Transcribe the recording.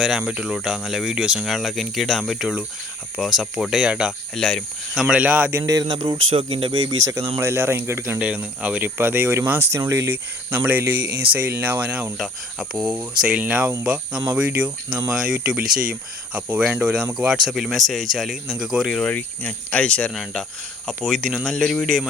വരാൻ പറ്റുള്ളൂ കേട്ടോ. നല്ല വീഡിയോസും കാര്യങ്ങളൊക്കെ എനിക്ക് ഇടാൻ പറ്റുള്ളൂ. അപ്പോൾ സപ്പോർട്ട് ചെയ്യാട്ടാ എല്ലാവരും. നമ്മളെല്ലാം ആദ്യം ഉണ്ടായിരുന്ന ബ്രൂഡ് സ്റ്റോക്കിന്റെ ബേബീസൊക്കെ നമ്മളെല്ലാം ഇറങ്ങി എടുക്കണ്ടായിരുന്നു. അവരിപ്പോൾ അതേ ഒരു മാസത്തിനുള്ളിൽ നമ്മളതിൽ സെയിലിനാവാനാവും കേട്ടോ. അപ്പോൾ സെയിലിനാവുമ്പോൾ നമ്മ വീഡിയോ നമ്മ യൂട്യൂബിൽ ചെയ്യും. അപ്പോൾ വേണ്ടവർ നമുക്ക് വാട്സപ്പിൽ മെസ്സേജ് അയച്ചാൽ നിങ്ങൾക്ക് കൊറിയർ വഴി ഞാൻ അയച്ചു തരണം കേട്ടോ. അപ്പോൾ ഇതിനും നല്ലൊരു വീഡിയോ.